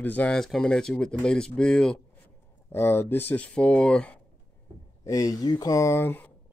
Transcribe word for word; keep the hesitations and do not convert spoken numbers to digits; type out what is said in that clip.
Designs coming at you with the latest build. Uh, this is for a Yukon.